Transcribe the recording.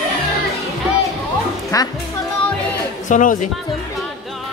Hả? Solo gì?